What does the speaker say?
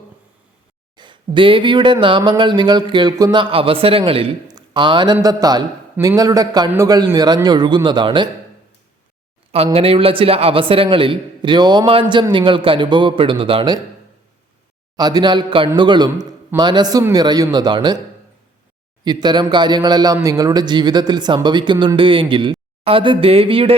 ദേവിയുടെ നാമങ്ങൾ നിങ്ങൾ കേൾക്കുന്ന അവസരങ്ങളിൽ ആനന്ദത്താൽ നിങ്ങളുടെ കണ്ണുകൾ നിറഞ്ഞൊഴുകുന്നതാണ്. അങ്ങനെയുള്ള ചില അവസരങ്ങളിൽ രോമാഞ്ചം നിങ്ങൾക്ക് അനുഭവപ്പെടുന്നതാണ്. അതിനാൽ കണ്ണുകളും മനസ്സും നിറയുന്നതാണ്. ഇത്തരം കാര്യങ്ങളെല്ലാം നിങ്ങളുടെ ജീവിതത്തിൽ സംഭവിക്കുന്നുണ്ട് എങ്കിൽ അത് ദേവിയുടെ